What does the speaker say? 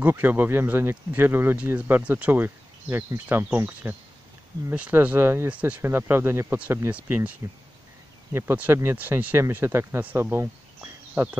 Głupio, bo wiem, że wielu ludzi jest bardzo czułych w jakimś tam punkcie. Myślę, że jesteśmy naprawdę niepotrzebnie spięci. Niepotrzebnie trzęsiemy się tak na sobą, a to